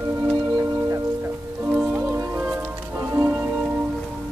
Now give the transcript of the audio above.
Go, go, go. Slowly.